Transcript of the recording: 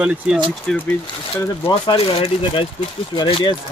वाली चाहिए 60 रुपीज़। इस तरह से बहुत सारी वैरायटीज है गाइस, कुछ कुछ वैरायटी है।